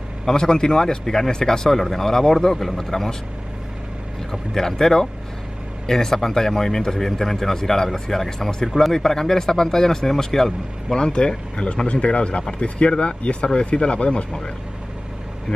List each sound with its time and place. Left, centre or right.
0.4 s speech: left
4.6 s speech: centre
11.0 s speech: left